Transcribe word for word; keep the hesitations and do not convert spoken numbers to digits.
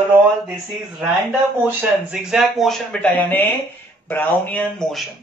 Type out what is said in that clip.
Overall this is random motion, zigzag motion बेटा, यानी Brownian motion.